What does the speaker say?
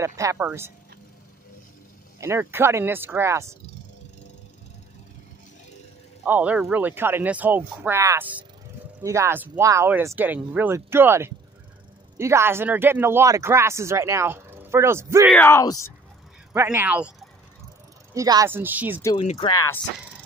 The peppers. And they're cutting this grass. Oh, they're really cutting this whole grass. You guys, wow, it is getting really good. You guys, and they're getting a lot of grasses right now for those videos right now. You guys, and she's doing the grass.